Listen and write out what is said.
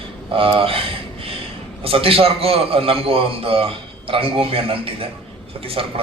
ಸತೀಶ್ ಸರ್ಗೂ ನನಗೂ ಒಂದು ರಂಗಭೂಮಿಯ ನಂಟಿದೆ. ಸತೀಶ್ ಸರ್ ಕೂಡ.